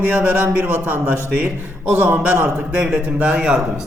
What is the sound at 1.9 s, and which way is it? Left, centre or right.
A man's voice, right.